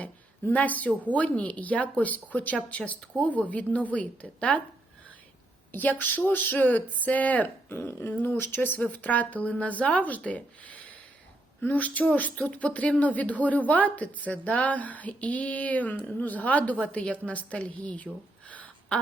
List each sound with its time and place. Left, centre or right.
0.5 s a woman's voice: left
5.7 s a woman's voice: left
7.7 s dog: left
8.1 s a woman's voice: left